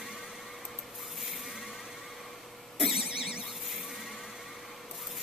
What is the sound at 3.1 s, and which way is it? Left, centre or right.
Squeal, centre.